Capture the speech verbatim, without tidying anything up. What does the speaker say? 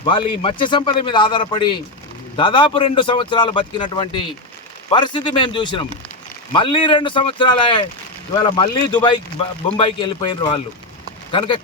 వాళ్ళు ఈ మత్స్య సంపద మీద ఆధారపడి దాదాపు రెండు సంవత్సరాలు బతికినటువంటి పరిస్థితి మేము చూసినాం. మళ్ళీ రెండు సంవత్సరాలే ఇవాళ మళ్ళీ దుబాయ్, బ- బొంబాయికి వెళ్ళిపోయినారు వాళ్ళు. కనుక.